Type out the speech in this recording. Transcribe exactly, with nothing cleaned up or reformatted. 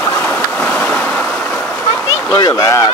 Look at that.